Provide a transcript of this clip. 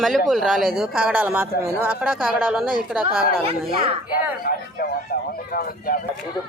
మల్లెపూలు రాలేదు, కాగడాలు మాత్రమేను. అక్కడ కాగడాలు ఉన్నాయి, ఇక్కడ కాగడాలు ఉన్నాయి.